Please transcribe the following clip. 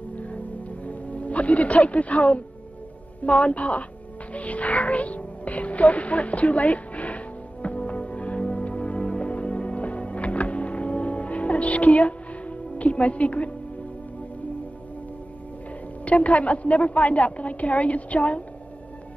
I want you to take this home, Ma and Pa. Please hurry. Go before it's too late. Ashkia, keep my secret. Temkai must never find out that I carry his child.